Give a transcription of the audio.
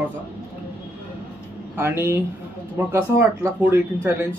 आणि तुम्हाला कसा वाटला food eating challenge?